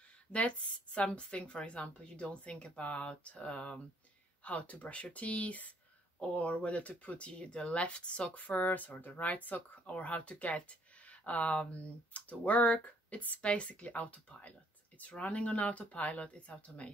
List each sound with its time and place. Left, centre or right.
0.3 s speech: left
8.5 s speech: left
9.8 s speech: left